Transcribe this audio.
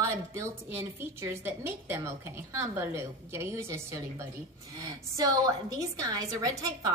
Lot of built-in features that make them okay. Huh, Baloo? Yeah, you're a silly buddy. So these guys are red type.